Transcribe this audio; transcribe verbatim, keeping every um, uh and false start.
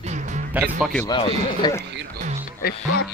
That's fucking loud. Hey, fuck.